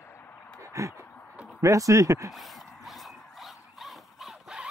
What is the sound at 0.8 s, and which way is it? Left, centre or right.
Speech, right.